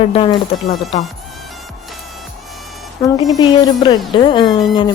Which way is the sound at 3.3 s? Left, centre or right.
Centre.